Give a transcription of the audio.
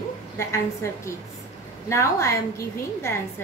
The answer keys. Now I am giving the answer.